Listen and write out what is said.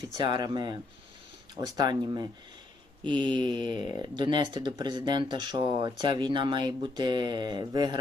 Офіцерами останніми і донести до президента, що ця війна має бути виграна.